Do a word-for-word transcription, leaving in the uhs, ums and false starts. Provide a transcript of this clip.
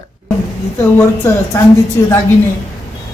इथं वरचं चांदीचे दागिने.